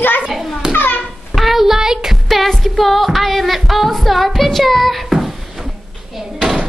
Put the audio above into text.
I like basketball. I am an all-star pitcher. Kid.